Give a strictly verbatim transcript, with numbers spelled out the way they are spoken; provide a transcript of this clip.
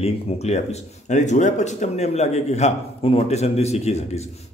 Link મોકલી આપીશ અને જોયા પછી તમને એમ લાગે કે હા, હું નોટેશનથી શીખી શકીશ.